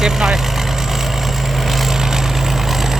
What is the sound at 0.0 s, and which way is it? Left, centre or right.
Vehicle, centre.